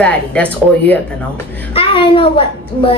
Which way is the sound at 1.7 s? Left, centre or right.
Centre.